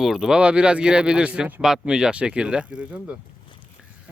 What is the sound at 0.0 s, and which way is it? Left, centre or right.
Speech, centre.